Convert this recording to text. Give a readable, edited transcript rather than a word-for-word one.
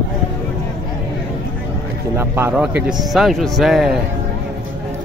Aqui na paróquia de São José.